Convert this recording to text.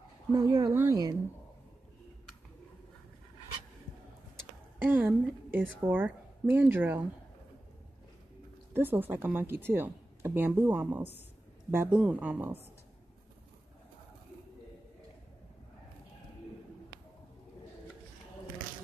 No, you're a lion. M is for mandrill. This looks like a monkey too. A bamboo almost. Baboon almost.